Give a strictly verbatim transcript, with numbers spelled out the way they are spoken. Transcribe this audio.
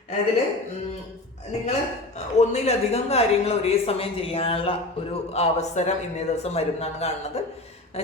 അതിൽ നിങ്ങൾ ഒന്നിലധികം കാര്യങ്ങൾ ഒരേ സമയം ചെയ്യാനുള്ള ഒരു അവസരം ഇന്നേ ദിവസം വരുന്നതാണ് കാണുന്നത്.